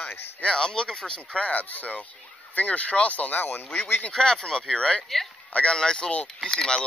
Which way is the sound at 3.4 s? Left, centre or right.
Left.